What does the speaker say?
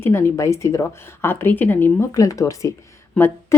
ನೀವು ಬಯಸ್ತಿದ್ರೋ ಆ ಪ್ರೀತಿನ ನಿಮ್ಮ ಮಕ್ಕಳಲ್ಲಿ ತೋರಿಸಿ. ಮತ್ತೆ.